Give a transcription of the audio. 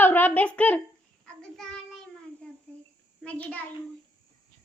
अभ्यास कर. अगं, झालाय माझा अभ्यास. माझी डाळी.